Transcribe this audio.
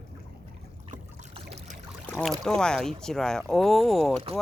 또 와요. 입질 와요. 오, 또.